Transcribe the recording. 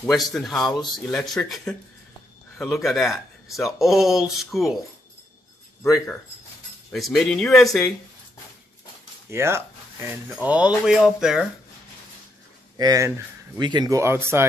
Westinghouse Electric. Look at that. It's an old school breaker. It's made in USA. Yeah, and all the way up there. And we can go outside.